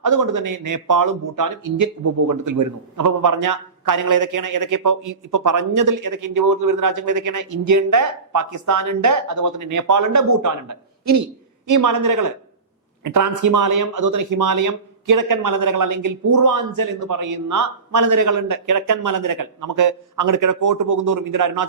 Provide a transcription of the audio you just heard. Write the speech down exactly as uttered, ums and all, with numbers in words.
അതുകൊണ്ട് തന്നെ നേപ്പാളും ഭൂട്ടാനും ഇന്ത്യൻ ഉപഭൂഖണ്ഡത്തിൽ വരുന്നു. അപ്പൊ ഇപ്പൊ പറഞ്ഞ കാര്യങ്ങൾ ഏതൊക്കെയാണ്? ഏതൊക്കെ ഇപ്പൊ ഈ- ഇപ്പൊ പറഞ്ഞതിൽ ഏതൊക്കെ ഇന്ത്യ ഉപഭൂഖണ്ഡത്തിൽ വരുന്ന രാജ്യങ്ങൾ ഏതൊക്കെയാണ്? ഇന്ത്യയുണ്ട്, പാകിസ്ഥാനുണ്ട്, അതുപോലെ തന്നെ നേപ്പാളുണ്ട്, ഭൂട്ടാനുണ്ട്. ഇനി ഈ മലനിരകള് ട്രാൻസ് ഹിമാലയം, അതുപോലെ തന്നെ ഹിമാലയം, കിഴക്കൻ മലനിരകൾ അല്ലെങ്കിൽ പൂർവാഞ്ചൽ എന്ന് പറയുന്ന മലനിരകളുണ്ട്. കിഴക്കൻ മലനിരകൾ നമുക്ക് അങ്ങോട്ട് കിഴക്കോട്ട് പോകുന്തോറും ഇന്ത്യയുടെ അരുണാചൽ.